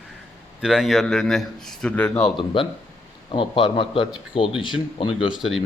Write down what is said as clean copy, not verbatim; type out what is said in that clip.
Diren yerlerini, sütürlerini aldım ben. Ama parmaklar tipik olduğu için onu göstereyim.